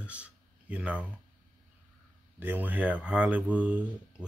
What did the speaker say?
You know. Then we have Hollywood. We